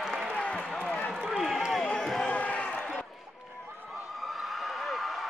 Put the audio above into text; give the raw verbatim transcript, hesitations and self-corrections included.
Three.